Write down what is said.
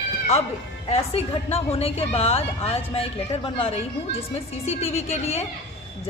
अब ऐसी घटना होने के बाद आज मैं एक लेटर बनवा रही हूँ जिसमें सीसीटीवी के लिए।